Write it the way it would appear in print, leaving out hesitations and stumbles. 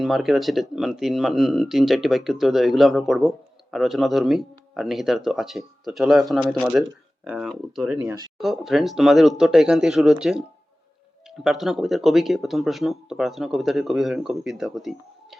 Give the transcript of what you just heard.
মার্কের আছে, মানে 3-4টি বাক্য উত্তর দেওয়া, এগুলো আমরা পড়বো। আর রচনাধর্মী আর নিহিতার্থ আছে। তো চলো এখন আমি তোমাদের উত্তরে নিয়ে আসি। তো ফ্রেন্ডস, তোমাদের উত্তরটা এখান থেকে শুরু হচ্ছে। প্রার্থনা কবিতার কবিকে প্রথম প্রশ্ন। তো প্রার্থনা কবিতাটির কবি হলেন কবি বিদ্যাপতি।